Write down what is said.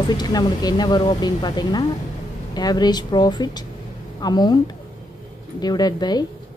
ப்ராஃபிட்டுக்கு நம்மளுக்கு என்ன வரும் அப்படின்னு பார்த்தீங்கன்னா, average profit amount divided by.